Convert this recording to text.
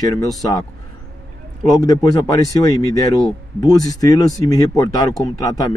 Encheram meu saco. Logo depois apareceu aí, me deram 2 estrelas e me reportaram como tratamento.